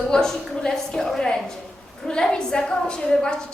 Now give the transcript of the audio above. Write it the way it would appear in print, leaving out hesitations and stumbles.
Głosi królewskie orędzie. Królewicz zakochał się we właścicielce.